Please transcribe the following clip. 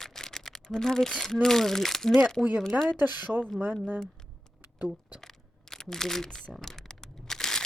Ви навіть не уявляєте, що в мене тут. Дивіться.